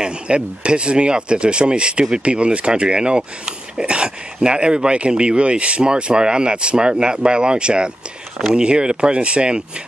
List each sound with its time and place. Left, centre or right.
0.0 s speech: right